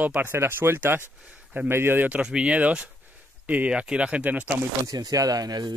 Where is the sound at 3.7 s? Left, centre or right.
Right.